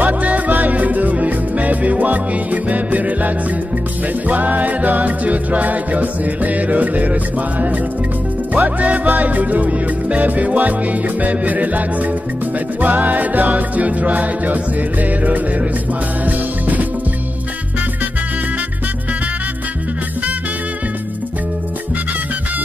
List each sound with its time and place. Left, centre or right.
0.0 s music: right